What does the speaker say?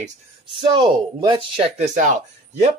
So let's check this out. Yep.